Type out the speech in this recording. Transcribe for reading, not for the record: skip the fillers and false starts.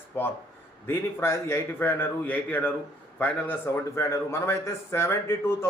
Spark. దీని price 85 అన్నారు, 80 అన్నారు, ఫైనల్గా 75 అన్నారు. మనమైతే 72.